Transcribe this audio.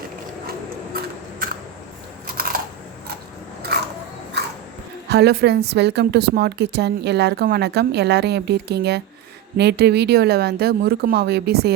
Hello friends, welcome to smart kitchen. எல்லாருக்கும் வணக்கம். எல்லோரும் எப்படி இருக்கீங்க? நேற்று வீடியோவில் வந்து முறுக்கு மாவு எப்படி செய்ய